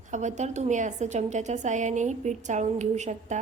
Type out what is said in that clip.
हवं तर तुम्ही असं चमच्याच्या साहाय्यानेही पीठ चाळून घेऊ शकता.